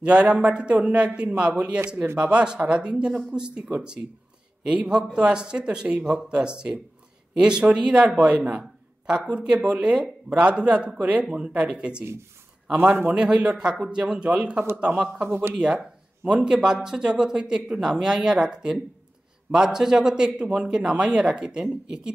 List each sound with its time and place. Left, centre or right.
0.0 s a man's voice: centre
12.7 s a man's voice: right
13.1 s a man's voice: centre
15.2 s speech: right
15.5 s a man's voice: centre